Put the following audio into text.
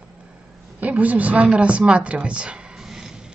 И будем с вами рассматривать.